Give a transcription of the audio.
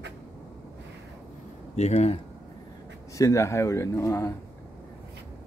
你看，现在还有人的话。